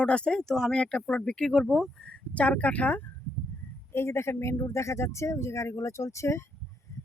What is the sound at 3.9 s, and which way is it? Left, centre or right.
Speech, left.